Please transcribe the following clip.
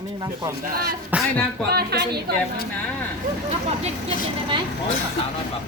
นี่นางกวัก ไม่นางกวักมันจะเป็นอีกแบบนึงนะ นางกวักเรียกกินได้ไหม สาวน้อยปรับ